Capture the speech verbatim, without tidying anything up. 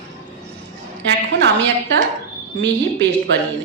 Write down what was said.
এখন আমি একটা মিহি পেস্ট বানিয়ে নেব।